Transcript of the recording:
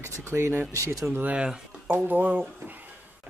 To clean out the shit under there. Old oil.